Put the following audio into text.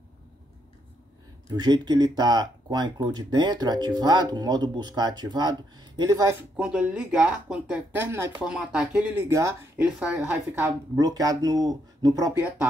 Do jeito que ele tá com a iCloud dentro, ativado, modo buscar ativado, ele vai, quando ele ligar, quando terminar de formatar, que ele ligar, ele vai ficar bloqueado no proprietário.